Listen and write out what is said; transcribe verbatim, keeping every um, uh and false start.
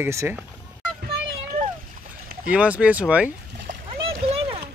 গেছে। কি মাছ পেয়েছো ভাই?